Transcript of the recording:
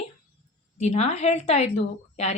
ದಿನಾ ಹೇಳ್ತಾ ಇದ್ಲು. ಯಾರಿಗೆ?